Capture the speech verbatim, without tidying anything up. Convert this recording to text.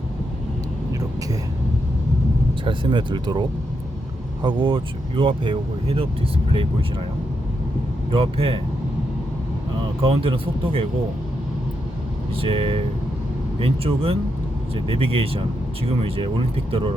이렇게 잘 스며들도록 하고, 요 앞에 요거 헤드업 디스플레이 보이시나요? 요 앞에 어, 가운데는 속도계고 이제 왼쪽은 이제 내비게이션, 지금은 이제 올림픽대로.